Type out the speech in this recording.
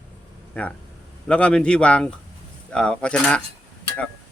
นะ แล้วก็เป็นที่วาง ภาชนะ ครับ